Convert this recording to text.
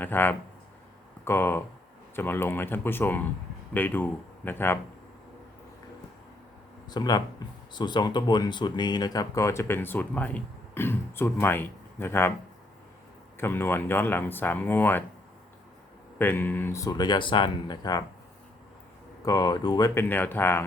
นะครับ ก็จะมาลงให้ท่านผู้ชมได้ดูนะครับ สำหรับสูตร2ตัวบนสูตรนี้นะครับ ก็จะเป็นสูตรใหม่ สูตรใหม่นะครับ คำนวณย้อนหลัง 3 งวด เป็นสูตรระยะสั้นนะครับ ก็ดูไว้เป็นแนวทาง